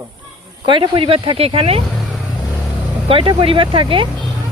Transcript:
কয়টা পরিবার থাকে এখানে? কয়টা পরিবার থাকে?